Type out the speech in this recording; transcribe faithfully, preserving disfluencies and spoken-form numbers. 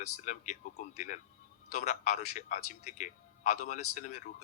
সাল্লামকে হুকুম দিলেন, তোমরা আরশে আজিম থেকে আদম আলাইসাল্লামের রুহ।